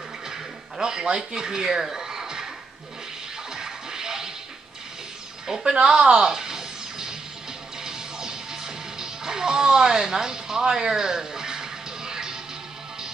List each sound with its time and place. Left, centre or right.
0.3 s a sound: centre
3.5 s music: centre
5.5 s speech: centre
5.8 s music: right